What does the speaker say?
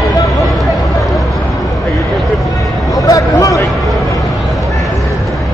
Go back to hook.